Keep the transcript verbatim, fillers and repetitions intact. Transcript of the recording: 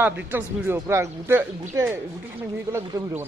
Details video ପୁରା ଗୋଟେ ଗୋଟେ ଗୋଟେ ଠାନେ ହେଇଗଲା ଗୋଟେ ଭିଡ଼ିଓ।